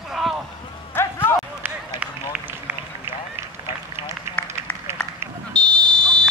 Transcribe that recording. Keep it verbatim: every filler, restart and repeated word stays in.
Also morgen sind wir noch früh da.